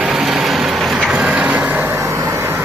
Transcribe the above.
(no speech)